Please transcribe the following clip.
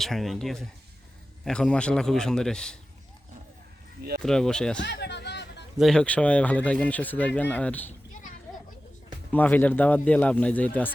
হয়নি, ঠিক আছে। এখন মাশাআল্লাহ খুবই সুন্দর এসেছে, তোরা বসে আছে। যাই হোক, সবাই ভালো থাকবেন, সুস্থ থাকবেন। আর মাহফিলের দাওয়াত দিয়ে লাভ নাই, যেহেতু।